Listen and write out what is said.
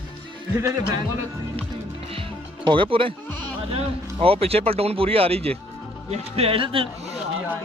हो गए पूरे? ओ पीछे पलटून पूरी आ रही जे।